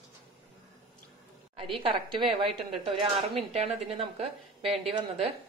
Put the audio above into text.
അരി കറക്റ്റ് വേവായിട്ടുണ്ട് കേട്ടോ. ഒരു 6 മിനിറ്റാണ് ഇതിന് നമുക്ക് വേണ്ടി വന്നത്.